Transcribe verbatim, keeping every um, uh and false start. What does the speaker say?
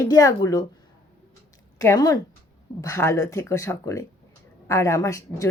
আইডিয়াগুলো কেমন? ভালো থেকো সকলে, আর আমার।